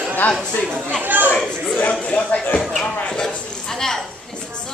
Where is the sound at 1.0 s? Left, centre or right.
Right.